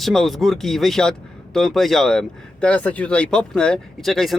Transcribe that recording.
Trzymał z górki i wysiadł, to mu powiedziałem, teraz to ci tutaj popchnę i czekaj.